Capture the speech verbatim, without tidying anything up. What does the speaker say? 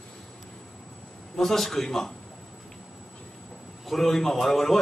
まさしく今これを今我々は。